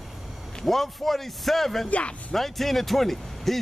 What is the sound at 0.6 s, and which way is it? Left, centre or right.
Speech, centre.